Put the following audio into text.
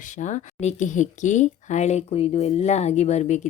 ವರ್ಷ ಅಡಿಕೆ ಹೆಕ್ಕಿ ಹಾಳೆ ಕೊಯ್ದು ಎಲ್ಲ ಆಗಿ ಬರಬೇಕಿತ್ತು.